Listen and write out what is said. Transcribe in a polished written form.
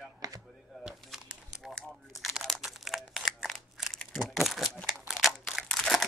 Out there, but it made me more hungry to get out there fast and make some of my.